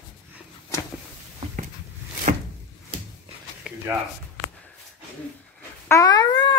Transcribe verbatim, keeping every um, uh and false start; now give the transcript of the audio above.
Good job. All right.